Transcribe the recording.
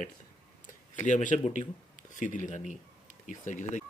से, इसलिए हमेशा बोटी को सीधी लगानी है इस तरीके से।